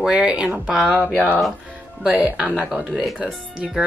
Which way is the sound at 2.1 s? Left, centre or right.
Right.